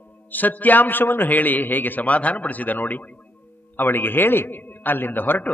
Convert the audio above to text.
ಸತ್ಯಾಂಶವನ್ನು ಹೇಳಿ ಹೇಗೆ ಸಮಾಧಾನಪಡಿಸಿದ ನೋಡಿ. ಅವಳಿಗೆ ಹೇಳಿ ಅಲ್ಲಿಂದ ಹೊರಟು.